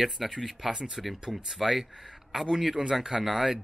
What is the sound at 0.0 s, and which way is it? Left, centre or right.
Speech, centre.